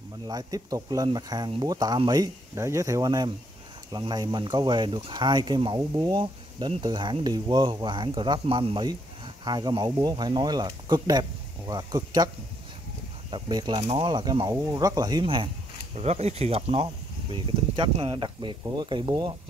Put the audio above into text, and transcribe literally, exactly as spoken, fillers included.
Mình lại tiếp tục lên mặt hàng búa tạ Mỹ để giới thiệu anh em. Lần này mình có về được hai cái mẫu búa đến từ hãng Dever và hãng Craftsman Mỹ. Hai cái mẫu búa phải nói là cực đẹp và cực chất. Đặc biệt là nó là cái mẫu rất là hiếm hàng, rất ít khi gặp nó vì cái tính chất đặc biệt của cây búa.